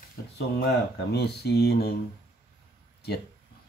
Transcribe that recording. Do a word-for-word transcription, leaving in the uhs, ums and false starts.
เพิ่นส่งมาก็มีสี่หนึ่งเจ็ด